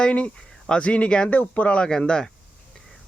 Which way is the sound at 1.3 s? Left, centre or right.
Left.